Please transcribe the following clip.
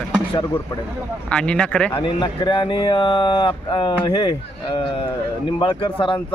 तुषार घोरपडे. आणि नखरे? आणि नखरे आणि हे निंबाळकर सरांचा.